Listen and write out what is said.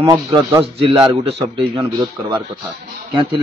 ସମଗ୍ର 10 ଜିଲ୍ଲାର ଗୁଟେ ସବ୍ ଡିଭିଜନ ବିରୋଧ କରବାର କଥା। କେନ୍ଥିର୍?